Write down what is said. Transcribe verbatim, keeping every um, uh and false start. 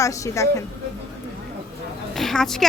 আশি। দেখেন, আজকে।